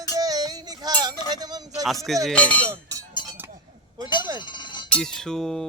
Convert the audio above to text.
আজকে যে কিছু।